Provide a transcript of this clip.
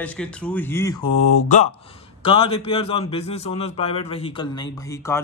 के थ्रू ही होगा। Car repairs on business owners private vehicle नहीं भाई, कार।